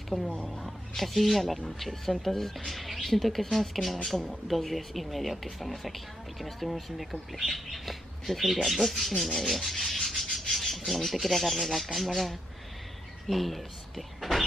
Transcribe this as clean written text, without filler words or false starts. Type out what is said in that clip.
Como casi a la noche. So, entonces siento que es más que nada como 2 días y medio que estamos aquí, porque no estuvimos un día completo. Este es el día 2 y medio. Solamente quería agarrar la cámara y.